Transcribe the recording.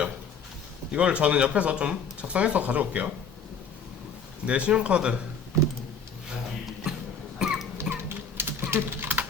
이걸 저는 옆에서 좀 작성해서 가져올게요. 내 신용카드.